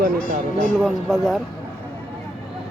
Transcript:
নীলগঞ্জ বাজার।